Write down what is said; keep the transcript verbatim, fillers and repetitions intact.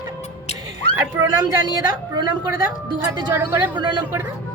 আর প্রণাম জানিয়ে দাও, প্রণাম করে দাও, দু হাতে জড়ো করে প্রণাম করে দাও।